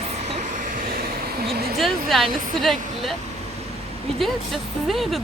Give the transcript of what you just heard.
Gideceğiz yani sürekli. Video yapacağız size ya da.